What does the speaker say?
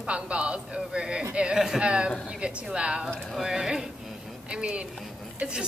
Pong balls over if you get too loud, or, I mean, it's just.